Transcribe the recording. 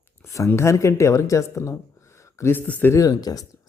సంఘానికంటే ఎవరికి చేస్తున్నావు? క్రీస్తు శరీరానికి చేస్తున్నావు.